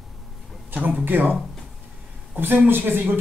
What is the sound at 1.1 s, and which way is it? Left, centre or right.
Speech, right.